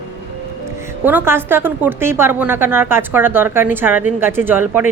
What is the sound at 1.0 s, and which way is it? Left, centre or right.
A woman's voice, centre.